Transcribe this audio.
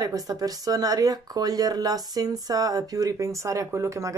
Questa persona, riaccoglierla senza più ripensare a quello che magari